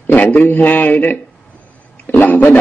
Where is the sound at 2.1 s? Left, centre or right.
Left.